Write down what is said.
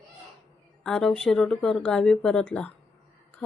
आरव शिरोडकर गावी परतला.